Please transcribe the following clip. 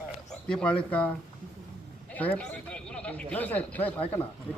ते पाळलेत का साहेब? नाही साहेब, साहेब ऐका ना.